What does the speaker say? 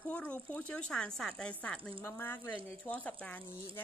ผู้รู้ผู้เชี่ยวชาญศาสตร์ใดศาสตร์หนึ่งมากๆเลยในช่วงสัปดาห์นี้